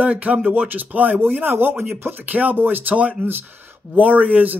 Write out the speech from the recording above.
Don't come to watch us play. Well, you know what? When you put the Cowboys, Titans, Warriors,